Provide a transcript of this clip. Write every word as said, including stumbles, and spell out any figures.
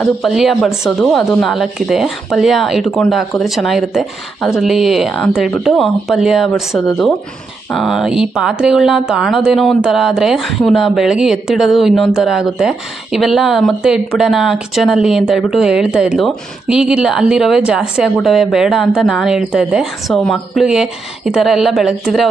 ಅದು ಪಲ್ಯ ಬಡಿಸೋದು, ಅದು ನಾಲ್ಕಿದೆ. ಪಲ್ಯ ಇಟ್ಕೊಂಡು ಹಾಕಿದ್ರೆ ಚೆನ್ನಾಗಿರುತ್ತೆ ಅದರಲ್ಲಿ ಅಂತೇಳ್ಬಿಟ್ಟು ಪಲ್ಯ ಬಡಿಸೋದು. ಈ ಪಾತ್ರೆಗಳನ್ನ ತಾಣೋದೇನೋ ಒಂಥರ ಆದರೆ ಇವನ್ನ ಬೆಳಗ್ಗೆ ಎತ್ತಿಡೋದು ಇನ್ನೊಂದು ಥರ ಆಗುತ್ತೆ. ಇವೆಲ್ಲ ಮತ್ತೆ ಇಟ್ಬಿಡೋಣ ಕಿಚನಲ್ಲಿ ಅಂತ ಹೇಳ್ಬಿಟ್ಟು ಹೇಳ್ತಾ ಇದ್ಲು. ಈಗಿಲ್ಲ, ಅಲ್ಲಿರೋವೆ ಜಾಸ್ತಿ ಆಗ್ಬಿಟ್ಟವೆ, ಬೇಡ ಅಂತ ನಾನು ಹೇಳ್ತಾ ಇದ್ದೆ. ಸೊ ಮಕ್ಕಳಿಗೆ ಈ ಥರ ಎಲ್ಲ ಬೆಳಗ್ತಿದ್ರೆ.